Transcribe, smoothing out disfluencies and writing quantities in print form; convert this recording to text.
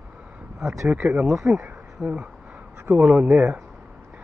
I took it and nothing. So, what's going on there?